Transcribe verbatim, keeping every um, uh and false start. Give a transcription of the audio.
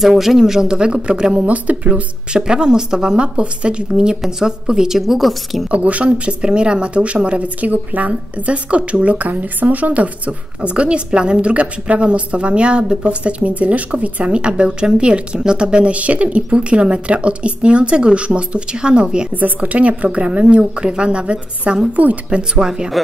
Założeniem rządowego programu Mosty Plus przeprawa mostowa ma powstać w gminie Pęcław w powiecie głogowskim. Ogłoszony przez premiera Mateusza Morawieckiego plan zaskoczył lokalnych samorządowców. Zgodnie z planem druga przeprawa mostowa miałaby powstać między Leszkowicami a Bełczem Wielkim, notabene siedem i pół kilometra od istniejącego już mostu w Ciechanowie. Zaskoczenia programem nie ukrywa nawet sam wójt Pęcławia.